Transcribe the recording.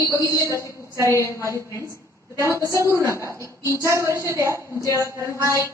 बघितले तसे खूप सारे माझे फ्रेंड्स, तर त्यामुळे तसं करू नका. एक 3-4 वर्ष द्या तुमच्या, कारण हा एक.